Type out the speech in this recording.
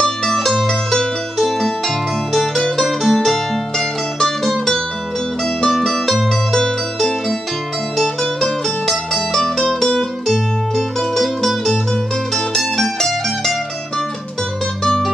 (no speech)